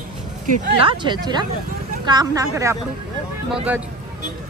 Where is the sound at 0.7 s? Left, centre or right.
Centre.